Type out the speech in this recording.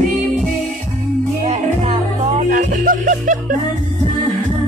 Narto, Narto.